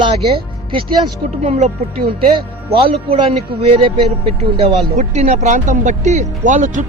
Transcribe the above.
అలాగే క్రిస్టియన్స్ కుటుంబంలో పుట్టి ఉంటే వాళ్ళు కూడా నీకు వేరే పేరు పెట్టి ఉండేవాళ్ళు. పుట్టిన ప్రాంతం బట్టి వాళ్ళు.